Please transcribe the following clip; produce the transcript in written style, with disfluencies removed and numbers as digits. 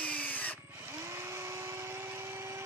(no speech)